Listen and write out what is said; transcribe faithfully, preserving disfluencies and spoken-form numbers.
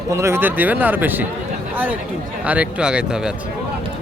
পনেরোর ভিতরে দিবেন না আর বেশি? আর একটু। আর একটু আগাইতে হবে। আচ্ছা।